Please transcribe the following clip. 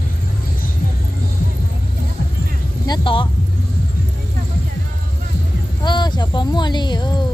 Nhớ tỏ. Ơ, sợ bỏ mua đi.